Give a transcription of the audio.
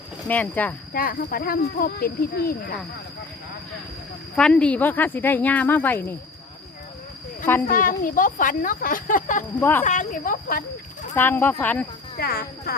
แม่นจ้ะ จ้าเฮาก็ทำพอเป็นพิธีนี่ล่ะ ฟันดีบ่คะสิได้ย่ามาไว้นี่ ฟันดีบ่ สร้างนี่บ่ฝันเนาะค่ะ บ่ สร้างนี่บ่ฝัน สร้างบ่ฝัน จ้าค่ะ